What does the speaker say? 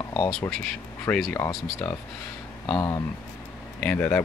All sorts of crazy awesome stuff. And that